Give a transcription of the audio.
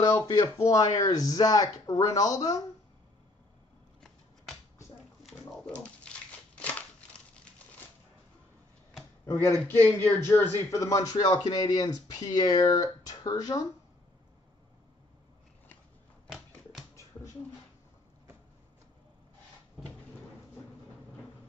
Philadelphia Flyers, Zach Rinaldo. Zach Rinaldo. And we got a Game Gear jersey for the Montreal Canadiens, Pierre Turgeon. Pierre Turgeon.